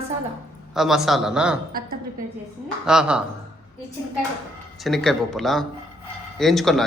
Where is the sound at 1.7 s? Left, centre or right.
Right.